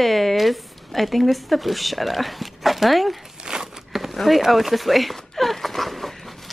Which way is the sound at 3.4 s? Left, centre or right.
Right.